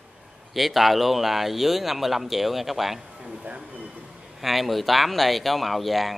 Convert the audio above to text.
Giấy tờ luôn là dưới 55 triệu nha các bạn. 28, 218 đây có màu vàng.